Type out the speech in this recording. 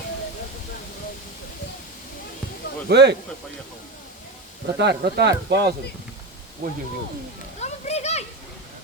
Бий! Вратарь, вратарь, паузу. Ой-ой-ой.